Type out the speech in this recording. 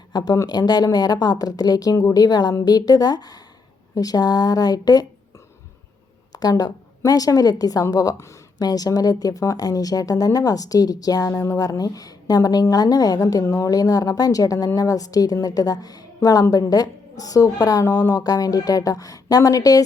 അപ്പം എന്തായാലും വേറെ പാത്രത്തിലേക്കും കൂടി വിളമ്പിയിട്ട് ഇതാ ഉഷാറായിട്ട് കണ്ടോ മേശമേലെത്തി സംഭവം. മേശമേലെത്തിയപ്പോൾ അനീഷേട്ടൻ തന്നെ ഫസ്റ്റ് ഇരിക്കുകയാണെന്ന് പറഞ്ഞ് ഞാൻ പറഞ്ഞു നിങ്ങൾ തന്നെ വേഗം തിന്നോളി എന്ന് പറഞ്ഞപ്പോൾ അനീഷേട്ടൻ തന്നെ ഫസ്റ്റ് ഇരുന്നിട്ട് ഇതാ വിളമ്പുണ്ട്. സൂപ്പറാണോ നോക്കാൻ വേണ്ടിയിട്ടാട്ടോ. ഞാൻ പറഞ്ഞു ടേസ്റ്റ്.